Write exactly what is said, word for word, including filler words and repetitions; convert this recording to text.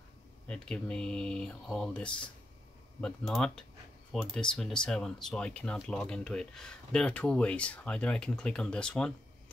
It give me all this, but not for this Windows seven, so I cannot log into it. There are two ways. Either I can click on this one.